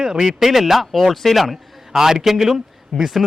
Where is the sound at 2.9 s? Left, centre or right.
Left.